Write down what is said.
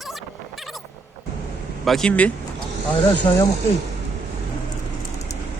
Bakayım bir. Hayır hayır, şu an yamuk değil.